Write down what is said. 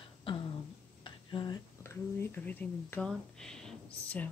I got literally everything gone. So.